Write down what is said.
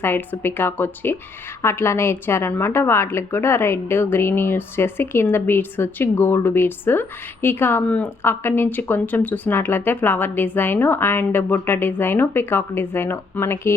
Sides peacock వచ్చి అట్లానే ఇచ్చారనమాట. వాటికి కూడా red green use చేసి కింద బీడ్స్ వచ్చి గోల్డ్ బీడ్స్. ఇక అక్కడి నుంచి కొంచెం చూసినట్లయితే flower design and బుట్ట design, peacock design మనకి.